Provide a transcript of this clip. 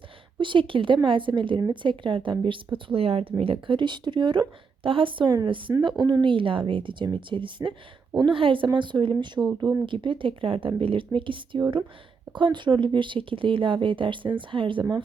Bu şekilde malzemelerimi tekrardan bir spatula yardımıyla karıştırıyorum. Daha sonrasında ununu ilave edeceğim içerisine. Unu her zaman söylemiş olduğum gibi tekrardan belirtmek istiyorum. Kontrollü bir şekilde ilave ederseniz her zaman